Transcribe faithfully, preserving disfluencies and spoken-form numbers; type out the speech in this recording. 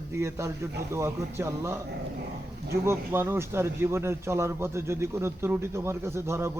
দিয়ে তার জন্য দোয়া করছে। আল্লাহ, যুবক মানুষ, তার জীবনের চলার পথে যদি কোনো ত্রুটি তোমার কাছে ধরা।